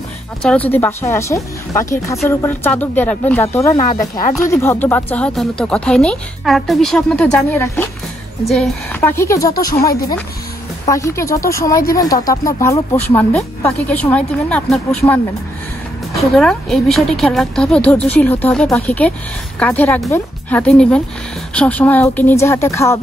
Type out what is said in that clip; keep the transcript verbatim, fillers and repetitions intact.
বাচ্চারা যদি বাসায় আসে পাখির খাঁচার উপরে চাদর দিয়ে রাখবেন যাতে ওরা না দেখে। আর যদি ভদ্র বাচ্চা হয় তাহলে তো কথাই নেই। আর একটা বিষয় আপনাদের জানিয়ে রাখি যে পাখিকে যত সময় দিবেন পাখিকে যত সময় দিবেন তত আপনার ভালো পোষ মানবে। পাখিকে সময় দিবেন না, আপনার পোষ মানবে না। সুতরাং এই বিষয়টি খেয়াল রাখতে হবে, ধৈর্যশীল হতে হবে। পাখিকে কাঁধে রাখবেন, হাতে নেবেন, সবসময় ওকে নিজে হাতে খাওয়াবেন।